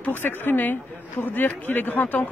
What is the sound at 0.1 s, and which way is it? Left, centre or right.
Speech, left.